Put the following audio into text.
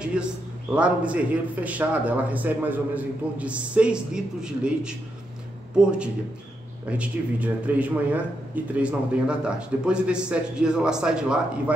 Dias lá no bezerreiro fechada. Ela recebe mais ou menos em torno de 6 litros de leite por dia. A gente divide, né? 3 de manhã e 3 na ordenha da tarde. Depois desses 7 dias ela sai de lá e vai